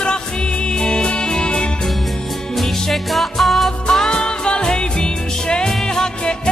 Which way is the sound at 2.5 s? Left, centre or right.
Centre.